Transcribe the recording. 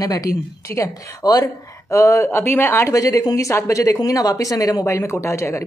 बैठी हूँ, ठीक है। और अभी मैं 8 बजे देखूंगी, 7 बजे देखूंगी ना, वापस से मेरे मोबाइल में कोटा आ जाएगा।